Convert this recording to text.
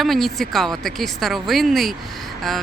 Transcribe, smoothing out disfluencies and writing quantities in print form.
Мені цікаво, такий старовинний.